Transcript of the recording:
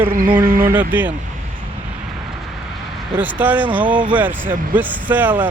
001. Рестайлінгова версія, бестселер.